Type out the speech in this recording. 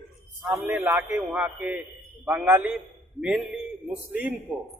सामने लाके वहाँ के बंगाली मेनली मुस्लिम को।